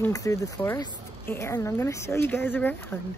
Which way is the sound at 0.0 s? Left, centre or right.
Centre.